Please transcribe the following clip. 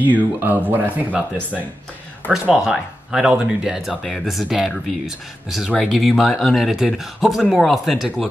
Of what I think about this thing. First of all, hi. Hi to all the new dads out there. This is Dad Reviews. This is where I give you my unedited, hopefully more authentic look.